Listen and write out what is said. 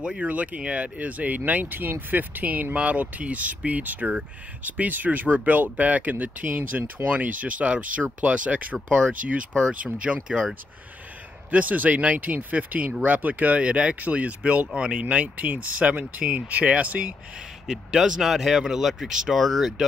What you're looking at is a 1915 Model T Speedster. Speedsters were built back in the teens and 20s just out of surplus extra parts, used parts from junkyards. This is a 1915 replica. It actually is built on a 1917 chassis. It does not have an electric starter. It